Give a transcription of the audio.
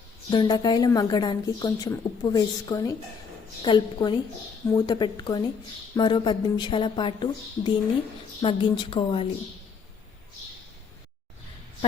దొండకాయలు మగ్గడానికి కొంచెం ఉప్పు వేసుకొని కలుపుకొని మూత పెట్టుకొని మరో 10 నిమిషాల పాటు దీన్ని మగ్గించుకోవాలి.